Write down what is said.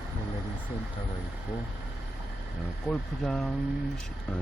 갤러리 센터가 있고 골프장.